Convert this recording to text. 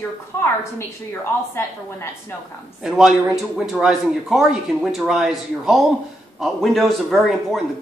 Your car to make sure you're all set for when that snow comes. And while you're winterizing your car, you can winterize your home. Windows are very important.